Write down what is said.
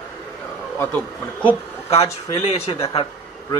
অত মানে খুব কাজ ফেলে এসে দেখার।